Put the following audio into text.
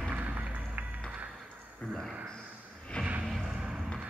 Relax.